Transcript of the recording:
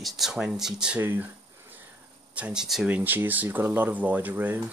Is 22 inches, so you've got a lot of rider room.